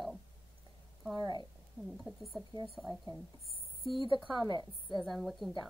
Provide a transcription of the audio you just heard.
All right, let me put this up here so I can see the comments as I'm looking down.